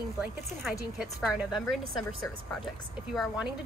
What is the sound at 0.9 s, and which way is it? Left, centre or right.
Speech, centre.